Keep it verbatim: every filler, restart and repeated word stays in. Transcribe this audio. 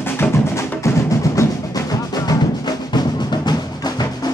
(no speech)